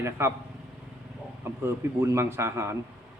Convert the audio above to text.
นะครับ อำเภอพิบูลมังสาหาร